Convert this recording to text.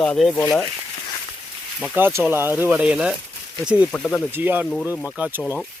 அதே போல் மக்காச்சோள அறுவடையில் பிரசித்தி பெற்றது அந்த GR 100 மக்காச்சோளம்.